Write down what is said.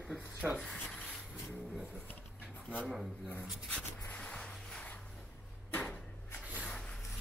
Сейчас это нормально сделаем.